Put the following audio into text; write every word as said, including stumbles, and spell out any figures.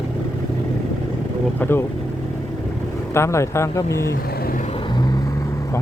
อะโวคาโด ตามไหล่ทางก็มี